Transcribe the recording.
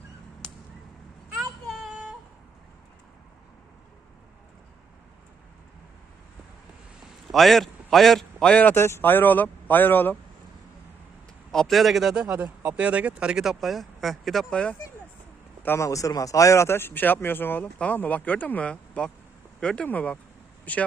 Hayır, hayır, hayır Ateş. Hayır oğlum, hayır oğlum. Ablaya da git hadi, hadi. Ablaya da git. Hadi git ablaya. Heh, git ablaya. Tamam, ısırmaz. Hayır Ateş, bir şey yapmıyorsun oğlum. Tamam mı? Bak gördün mü? Bak. Gördün mü bak? Bir şey.